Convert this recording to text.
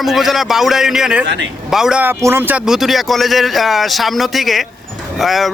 উপজেলার বাউড়া ইউনিয়নের বাউড়া পুনমচাঁদ ভুতুরিয়া কলেজের সামনে থেকে।